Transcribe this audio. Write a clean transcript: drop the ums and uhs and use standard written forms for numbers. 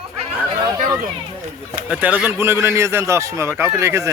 13 জন গুনে গুনে নিয়ে যান যাওয়ার সময়, আবার কাউকে রেখে যান।